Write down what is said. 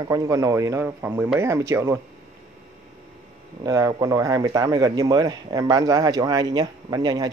Có những con nồi thì nó khoảng mười mấy 20 triệu luôn. Đây là con nồi 218 này gần như mới này, em bán giá 2,2 triệu chị nhé, bán nhanh 2,2 triệu.